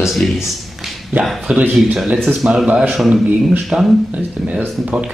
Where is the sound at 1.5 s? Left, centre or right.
Right.